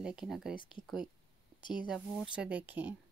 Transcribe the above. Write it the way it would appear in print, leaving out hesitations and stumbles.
लेकिन अगर इसकी कोई चीज़ आप गौर से देखें।